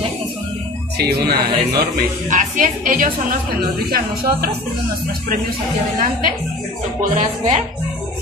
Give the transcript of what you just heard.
Sí, una enorme. Así es, ellos son los que nos rigen a nosotros, tienen nuestros premios aquí adelante, lo podrás ver.